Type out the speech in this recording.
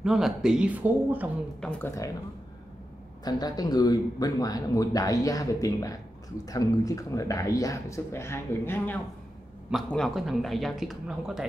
Nó là tỷ phú trong cơ thể nó. Thành ra cái người bên ngoài là một đại gia về tiền bạc, thằng người khí công là đại gia về sức khỏe, hai người ngang nhau. Mặc dù cái thằng đại gia khí công nó không có tài.